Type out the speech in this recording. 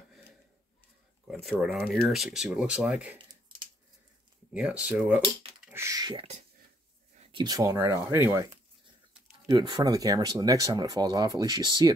Go ahead and throw it on here so you can see what it looks like. Yeah, so, oh, shit. Keeps falling right off. Anyway, do it in front of the camera so the next time when it falls off, at least you see it.